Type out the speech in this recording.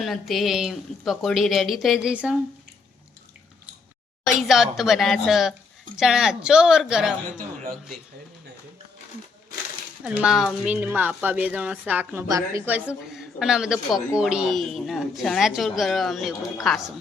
અને તે પકોડી રેડી થઈ જઈશ. પૈસા તો બનાવે ચણા ચોર ગરમ. અને મા મમ્મી ને મા પપ્પા બે જણા શાકનો ભાખરી ખાઈશું અને અમે તો પકોડી ને ચણા ચોર ગરમ ને એવું બધું ખાશું.